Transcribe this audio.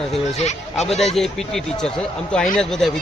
હોય છે. આ બધા જે પીટી ટીચર છે, આમ તો અહીંના જ બધા.